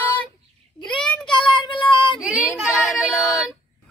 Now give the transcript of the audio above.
Green colour balloon. Green colour balloon.